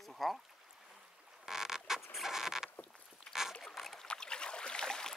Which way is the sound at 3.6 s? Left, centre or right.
Centre.